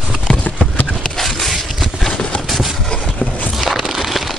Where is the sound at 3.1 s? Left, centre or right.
Left.